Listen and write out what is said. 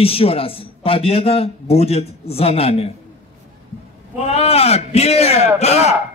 Еще раз, победа будет за нами. Победа!